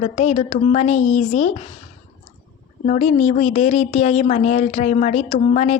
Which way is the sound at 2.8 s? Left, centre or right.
Left.